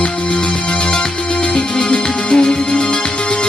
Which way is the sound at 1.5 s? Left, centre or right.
Left.